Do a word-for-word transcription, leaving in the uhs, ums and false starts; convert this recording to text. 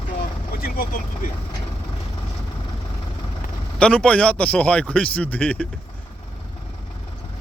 Потім болтом туди. Та ну понятно, що гайкою сюди.